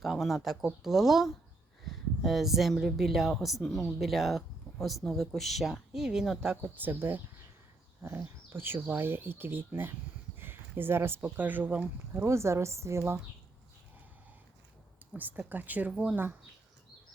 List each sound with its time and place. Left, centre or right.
0.0 s speech: centre
6.6 s speech: right
8.4 s speech: right
10.3 s a sound: right
11.2 s speech: right
12.2 s a woman's voice: right
15.1 s speech: right
15.9 s speech: centre